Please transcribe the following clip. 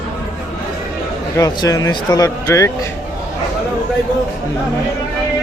এটা হচ্ছে নিচতলার ডেক।